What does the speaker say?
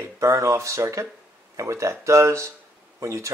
A burn-off circuit, and what that does, when you turn